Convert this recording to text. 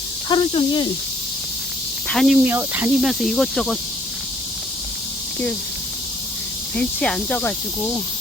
하루 종일 다니면서 이것저것 이렇게 벤치에 앉아가지고.